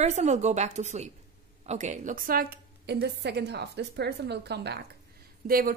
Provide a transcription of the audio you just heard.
Person will go back to sleep. Okay, looks like in the second half, this person will come back. They would.